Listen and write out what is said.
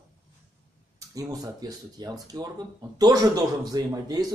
Ему соответствует янский орган. Он тоже должен взаимодействовать.